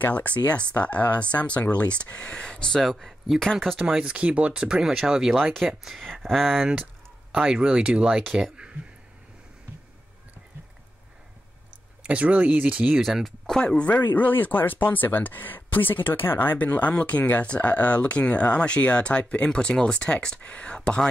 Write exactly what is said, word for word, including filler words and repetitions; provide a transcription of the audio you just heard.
Galaxy S that uh, Samsung released. So you can customize this keyboard to pretty much however you like it, and I really do like it. It's really easy to use and quite very really is quite responsive. And please take into account I've been I'm looking at uh, uh, looking uh, I'm actually uh, type inputting all this text behind.